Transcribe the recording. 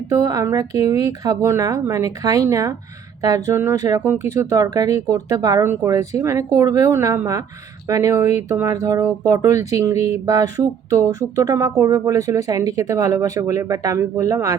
তো আমরা কেউই খাবো না, মানে খাই না, তার জন্য সেরকম কিছু তরকারি করতে বারণ করেছি, মানে করবেও না মা। মানে ওই তোমার ধরো পটল চিংড়ি বা শুক্তোটা মা করবে বলেছিলো, স্যান্ডি খেতে ভালোবাসে বলে, বাট আমি বললাম।